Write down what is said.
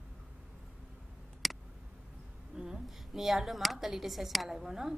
နေရာလွတ်မှာကလေးတစ်ချက်ချလိုက်ပေါ့နော်။